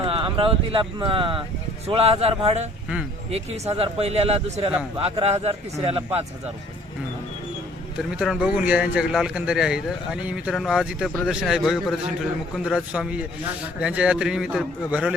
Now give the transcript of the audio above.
अमरावतीला 16,000 भाडं, 21,000 पहिल्याला, दुसऱ्याला 11,000, तिसऱ्याला 5,000 रुपये. तर मित्रांनो, बघून घ्या, यांच्याकडे लाल कंधारी आहे इथं. आणि मित्रांनो, आज इथं प्रदर्शन आहे, भव्य प्रदर्शन ठेवलेलं मुकुंदराज स्वामी यांच्या यात्रेनिमित्त भरवले.